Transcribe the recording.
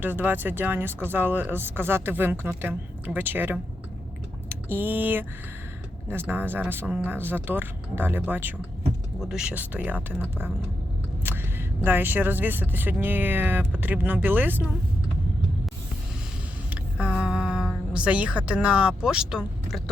Через 20 Діані сказати вимкнути вечерю. І не знаю, зараз он затор, далі бачу. Буду ще стояти, напевно. Да, і ще розвісити сьогодні потрібно білизну. Заїхати на пошту. При